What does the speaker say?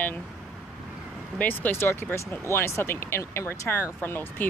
And basically, storekeepers wanted something in return from those people.